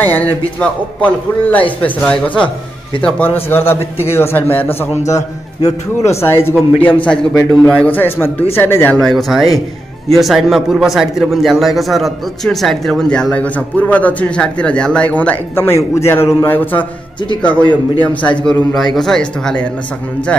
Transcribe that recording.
यहाँनिर बिचमा ओपन खुल्ला स्पेस रहेको छ। भित्र प्रवेश गर्दा बित्तिकै यो साइडमा हेर्न सक्नुहुन्छ यो ठुलो साइजको मिडियम साइजको बेडरुम रहेको छ। यसमा दुई साइड नै झ्याल रहेको छ है। यो साइडमा पूर्व साइडतिर पनि झ्याल रहेको छ र दक्षिण साइडतिर पनि झ्याल रहेको छ। पूर्व दक्षिण साइडतिर झ्याल रहेको हुँदा एकदमै उज्यालो रुम रहेको छ। चिटिक्कको यो मिडियम साइजको रुम रहेको छ। यस्तो खाले हेर्न सक्नुहुन्छ।